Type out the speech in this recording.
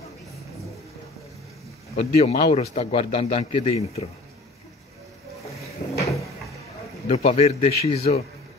Oddio, Mauro sta guardando anche dentro. Dopo aver deciso.